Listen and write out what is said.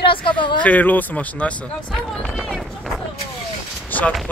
Biraz qabağa. Xeyirli olsun maşınlar. Sağ ol, çox sağ ol. Şadlıq.